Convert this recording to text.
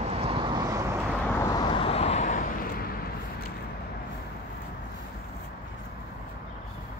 (no speech)